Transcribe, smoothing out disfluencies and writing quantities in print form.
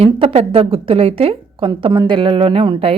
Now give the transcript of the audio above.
ఇంత పెద్ద గుత్తులైతే కొంతమంది ఇళ్లలోనే ఉంటాయి.